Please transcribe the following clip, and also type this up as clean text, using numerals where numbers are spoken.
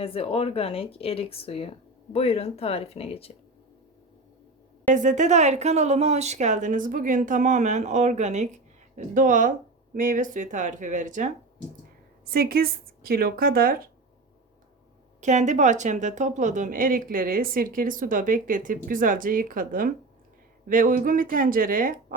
Organik erik suyu. Buyurun tarifine geçelim. Lezzete Dair kanalıma hoş geldiniz. Bugün tamamen organik, doğal meyve suyu tarifi vereceğim. 8 kilo kadar kendi bahçemde topladığım erikleri sirkeli suda bekletip güzelce yıkadım. Ve uygun bir tencereye